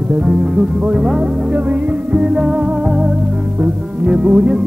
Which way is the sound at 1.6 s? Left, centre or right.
Right.